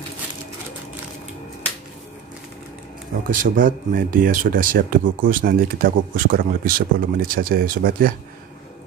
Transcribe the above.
Oke sobat, media sudah siap dikukus. Nanti kita kukus kurang lebih 10 menit saja ya sobat ya.